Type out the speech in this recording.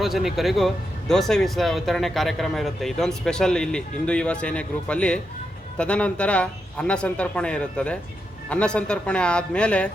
ಸಾರ್ವಜನಿಕರಿಗೂ ದೋಸೆ ವಿತರಣೆ ಕಾರ್ಯಕ್ರಮ ಇರುತ್ತೆ. ಇದೊಂದು ಸ್ಪೆಷಲ್ ಇಲ್ಲಿ ಹಿಂದೂ ಯುವ ಸೇನೆ ಗ್ರೂಪಲ್ಲಿ. ತದನಂತರ ಅನ್ನ ಸಂತರ್ಪಣೆ ಇರುತ್ತದೆ. ಅನ್ನ ಸಂತರ್ಪಣೆ ಆದಮೇಲೆ.